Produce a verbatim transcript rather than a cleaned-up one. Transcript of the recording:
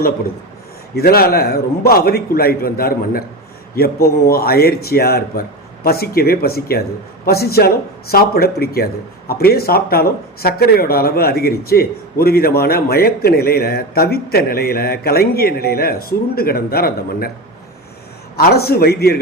சொல்லப்படுது. இதனால் ரொம்ப அவதிக்குள்ளாயிட்டு வந்தார் மன்னர். எப்பவும் அயற்சியாக இருப்பார். பசிக்கவே பசிக்காது. பசிச்சாலும் சாப்பிட பிடிக்காது. அப்படியே சாப்பிட்டாலும் சர்க்கரையோட அளவு அதிகரித்து ஒரு விதமான மயக்க நிலையில், தவித்த நிலையில், கலங்கிய நிலையில் சுருண்டு கிடந்தார் அந்த மன்னர். அரசு வைத்தியர்கள்.